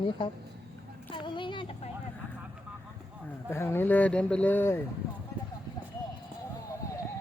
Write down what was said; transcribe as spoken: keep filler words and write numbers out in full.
นี้ครับ ไม่น่าจะไปได้ อ่าไปทางนี้เลยเดินไปเลย